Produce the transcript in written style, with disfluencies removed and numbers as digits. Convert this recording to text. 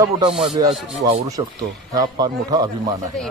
चित्रपटामध्ये आज वावरू शकतो हा फार मोठा अभिमान आहे.